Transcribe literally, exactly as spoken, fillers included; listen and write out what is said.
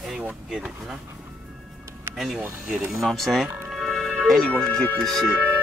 Anyone can get it, you know? Anyone can get it, you know what I'm saying? Anyone can get this shit.